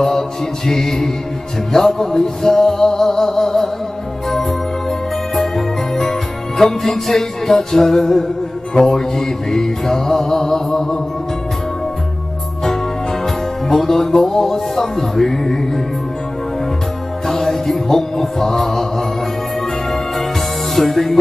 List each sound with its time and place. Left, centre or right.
0.7 s music: centre
5.3 s jingle bell: centre
7.5 s music: centre
12.6 s music: centre
17.3 s music: centre